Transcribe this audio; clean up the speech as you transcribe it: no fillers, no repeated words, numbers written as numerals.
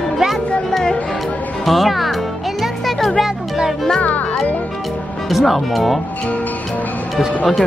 Regular shop. It looks like a regular mall. It's not a mall. It's, okay.